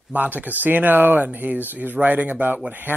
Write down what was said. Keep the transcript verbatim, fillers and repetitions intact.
Monte Cassino, and he's he's writing about what